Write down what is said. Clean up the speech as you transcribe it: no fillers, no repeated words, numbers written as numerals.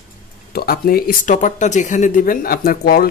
তো আপনি স্টপারটা যেখানে দিবেন আপনার কল।